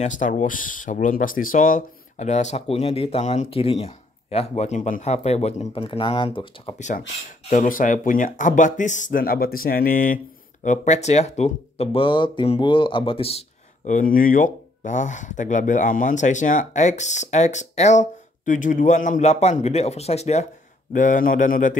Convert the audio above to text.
Star Wars sablon plastisol, ada sakunya di tangan kirinya ya, buat nyimpen HP, buat nyimpen kenangan tuh, cakep pisan. Terus saya punya abatis, dan abatisnya ini patch ya, tuh tebel timbul abatis New York. Tag label aman, size-nya XXL 7268, gede oversize dia, dan noda-noda.